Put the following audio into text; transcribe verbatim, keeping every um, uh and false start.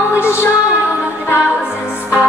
The shine of a thousand stars.